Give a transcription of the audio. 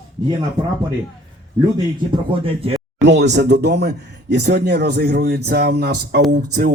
Є на прапорі люди, які проходять, вернулися додому, і сьогодні розігрується в нас аукціон.